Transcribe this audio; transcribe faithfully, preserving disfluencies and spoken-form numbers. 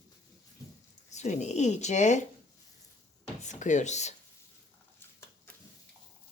Suyunu iyice sıkıyoruz.